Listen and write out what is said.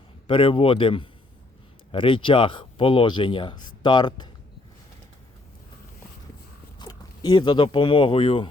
Переводимо рычаг положення старт. І за допомогою